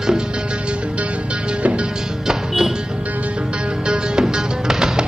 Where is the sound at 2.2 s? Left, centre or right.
Centre.